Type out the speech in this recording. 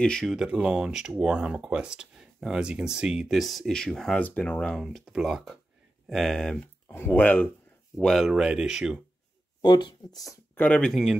Issue that launched Warhammer Quest. Now, as you can see, this issue has been around the block. Well read issue, but it's got everything in.